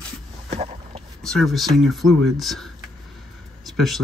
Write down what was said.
Servicing your fluids, especially.